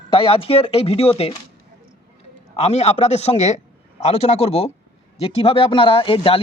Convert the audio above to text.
তাই আজকের এই ভিডিওতে আমি আপনাদের সঙ্গে আলোচনা করব যে কিভাবে আপনারা এই ডালিয়া।